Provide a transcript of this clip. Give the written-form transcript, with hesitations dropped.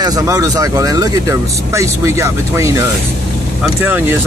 Pass a motorcycle, and look at the space we got between us. I'm telling you, it's